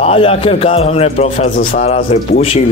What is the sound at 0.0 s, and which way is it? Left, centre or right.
Speech, left.